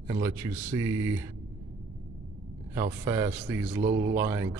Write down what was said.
And let you see how fast these low-lying